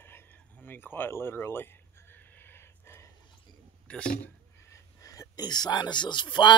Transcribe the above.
I mean, quite literally. Just these sinuses